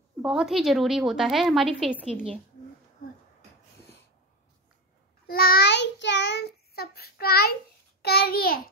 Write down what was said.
बहुत ही ज़रूरी होता है हमारी फेस के लिए। Like and subscribe करिए।